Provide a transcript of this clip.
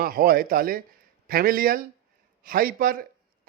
হয় তাহলে familial hyper.